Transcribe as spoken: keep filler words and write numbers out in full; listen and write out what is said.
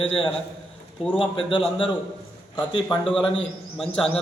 తెలియజేయాలి. పూర్వం పెద్దలందరూ ప్రతి పండుగలని మంచి అంగ.